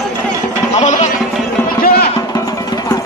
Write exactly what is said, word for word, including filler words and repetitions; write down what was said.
আমাদের।